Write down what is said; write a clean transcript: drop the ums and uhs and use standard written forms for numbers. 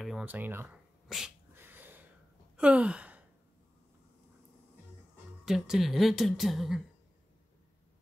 Everyone, so you know. Dun, dun, dun, dun, dun.